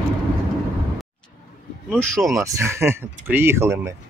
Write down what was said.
Ну що в нас? Приїхали ми.